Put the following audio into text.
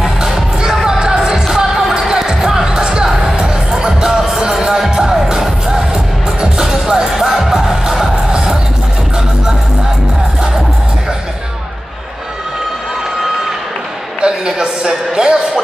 Get up out y'all seats and rock over the gangsta comedy. Let's go. With my dogs in the night time. With the chickens like bye bye bye. Money changing colors like tie-dye. That nigga said dance with.